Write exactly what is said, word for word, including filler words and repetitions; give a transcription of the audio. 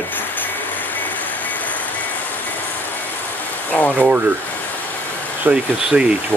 All in order so you can see each one.